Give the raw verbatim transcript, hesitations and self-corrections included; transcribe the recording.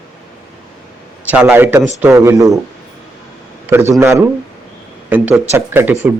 చాలా ఐటమ్స్తో వీళ్ళు పెడుతున్నారు. ఎంతో చక్కటి ఫుడ్.